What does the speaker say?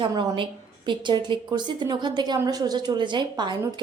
আমরা অনেক picture click করছি। দেন ওখান থেকে আমরা সোজা চলে যাই পাইনউড।